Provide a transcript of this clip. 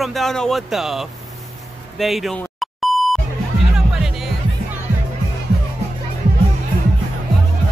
They don't know what the they doing. You know what it is.